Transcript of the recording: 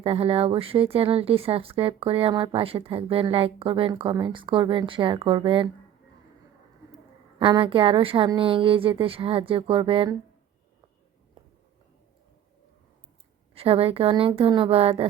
তাহলে অবশ্যই চ্যানেলটি সাবস্ক্রাইব করে আমার পাশে থাকবেন, লাইক করবেন, কমেন্টস করবেন, শেয়ার করবেন, আমাকে আরও সামনে এগিয়ে যেতে সাহায্য করবেন। সবাইকে অনেক ধন্যবাদ।